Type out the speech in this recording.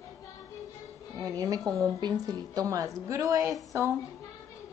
Voy a venirme con un pincelito más grueso.